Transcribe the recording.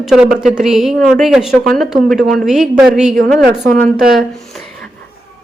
ಚಲೋ ಬರ್ತೈತ್ರಿ. ಈಗ ನೋಡ್ರಿ, ಈಗ ಎಷ್ಟೊಂದು ತುಂಬಿಟ್ಕೊಂಡ್ವಿ. ಈಗ ಬರ್ರಿ, ಈಗ ಇವನ್ನ ಲಟ್ಸೋಣಂತ.